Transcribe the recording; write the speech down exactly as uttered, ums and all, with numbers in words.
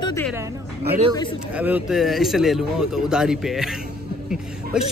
तो दे रहा है ना। अरे अबे वो तो इससे ले लूँगा, वो तो उधारी पे है। भाई।